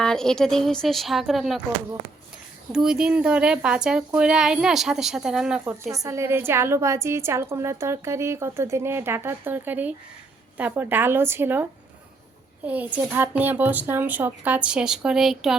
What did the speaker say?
আর এটা দিয়ে হয়েছে শাক রান্না করব। 2 দিন ধরে বাজার করে আইনা সাথে সাথে রান্না করতে। সকালের এই যে আলু ভাজি, চাল কুমড়ার তরকারি, কতদিনে ডাঁটার তরকারি, তারপর ডালও ছিল। এই যে ভাত নিয়ে বসলাম, সব কাজ শেষ করে একটু।